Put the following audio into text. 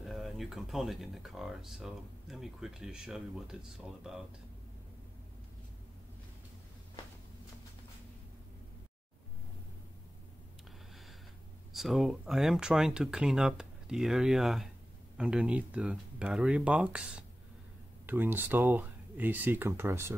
A new component in the car, so let me quickly show you what it's all about. So I am trying to clean up the area underneath the battery box to install AC compressor.